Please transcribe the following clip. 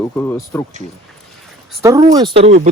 структура. Старое-старое.